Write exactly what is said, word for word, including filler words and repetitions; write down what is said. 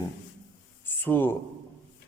Su.